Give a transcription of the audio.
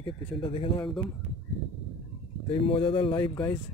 পিছনটা দেখে নাও একদম। তো এই মজাদার লাইফ গাইস।